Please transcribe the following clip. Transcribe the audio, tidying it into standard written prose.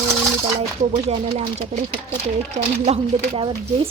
मी त्याला एक Pogo channel आहे आमच्याकडे, फक्त तो एक चॅनल लावून देते, त्यावर जे.